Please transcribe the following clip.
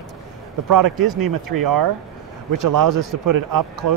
The product is NEMA 3R, which allows us to put it up close.